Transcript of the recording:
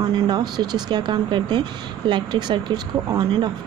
On and off. Switches क्या काम करते हैं? इलेक्ट्रिक सर्किट्स को on end of.